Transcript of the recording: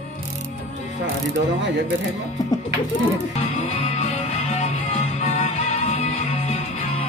Susah didorong aja biar hemat.